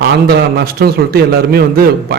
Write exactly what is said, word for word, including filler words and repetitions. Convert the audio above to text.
ஆந்திரா நஷ்டம்னு சொல்லிட்டு எல்லாருமே வந்து.